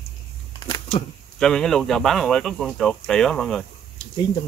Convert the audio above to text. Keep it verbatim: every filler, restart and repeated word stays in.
Cho mình cái lu giờ bán mà quay có con chuột kỳ quá mọi người. Chín trăm.